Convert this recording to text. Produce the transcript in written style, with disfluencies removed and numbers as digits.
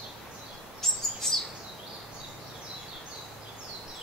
(no speech)